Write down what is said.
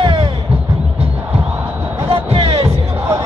가깝게.